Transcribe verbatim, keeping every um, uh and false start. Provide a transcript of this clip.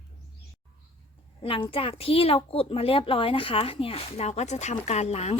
หลังจากที่เราขุดมาเรียบร้อยนะคะ เนี่ยเราก็จะทำการล้าง